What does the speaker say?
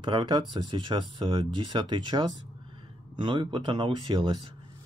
Отправляться сейчас 10-й час. Ну и вот она уселась.